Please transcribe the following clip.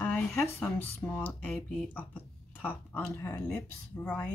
I have some small AB Opatop on her lips, right